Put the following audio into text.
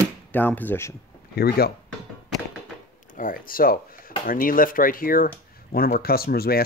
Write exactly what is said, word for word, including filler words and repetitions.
Down position. Here we go. All right, so our knee lift right here. One of our customers asked